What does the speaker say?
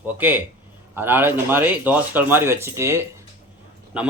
Okay, அதனால் இந்த மாதிரி தோசைக்கல் மாதிரி வச்சுட்டு நம்ம.